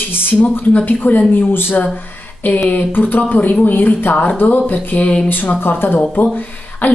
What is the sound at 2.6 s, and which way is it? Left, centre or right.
Speech, left.